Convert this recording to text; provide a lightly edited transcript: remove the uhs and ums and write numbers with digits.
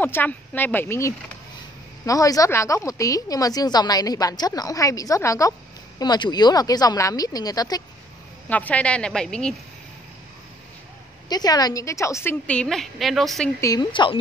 100, nay 70.000. Nó hơi rớt lá gốc một tí, nhưng mà riêng dòng này thì bản chất nó cũng hay bị rớt lá gốc. Nhưng mà chủ yếu là cái dòng lá mít này người ta thích. Ngọc trai đen này 70.000. Tiếp theo là những cái chậu sinh tím này, dendro sinh tím, chậu.